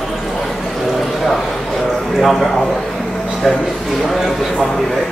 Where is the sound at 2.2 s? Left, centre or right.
Centre.